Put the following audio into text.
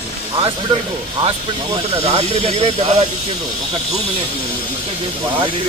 హాస్పిటల్కు పోతున్న రాత్రి మీరే దెబ్బ తాకిచ్చిండ్రు. ఒక 2 మినిట్స్. రాత్రి.